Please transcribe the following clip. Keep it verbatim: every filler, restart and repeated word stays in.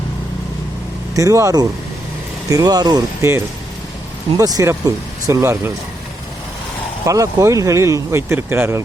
திருவாரூர் திருவாரூர் தேர் ரொம்ப சிறப்பு சொல்வார்கள். பல கோயில்களில் வைத்திருக்கிறார்கள்.